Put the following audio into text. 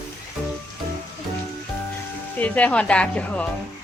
สีใส่ฮอดดากเจ้าของ